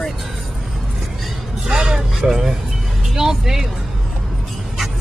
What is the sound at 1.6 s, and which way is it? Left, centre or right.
Vehicle, centre.